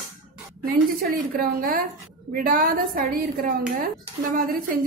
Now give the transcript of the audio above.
நெஞ்சு சளி இருக்கிறவங்க, விடாத சளி இருக்கிறவங்க இந்த மாதிரி செஞ்சு.